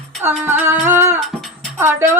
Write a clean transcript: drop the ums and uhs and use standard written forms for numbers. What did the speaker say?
అన్నా.